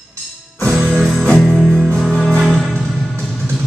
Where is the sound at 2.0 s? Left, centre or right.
Centre.